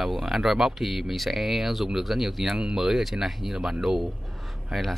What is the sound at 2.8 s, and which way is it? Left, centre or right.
Speech, centre.